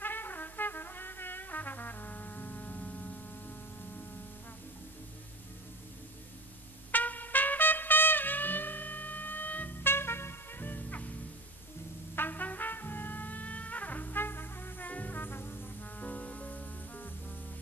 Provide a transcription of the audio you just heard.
(no speech)